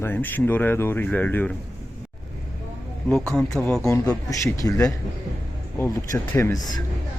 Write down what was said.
Şimdi oraya doğru ilerliyorum. Lokanta vagonu da bu şekilde, oldukça temiz.